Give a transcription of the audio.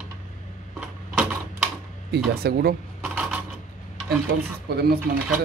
Y ya aseguró. Entonces podemos manejar.